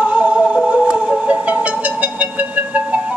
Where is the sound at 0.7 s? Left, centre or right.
Centre.